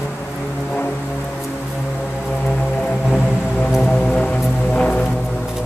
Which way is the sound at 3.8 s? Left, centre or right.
Centre.